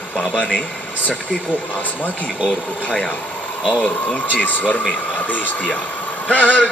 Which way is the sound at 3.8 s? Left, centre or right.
Left.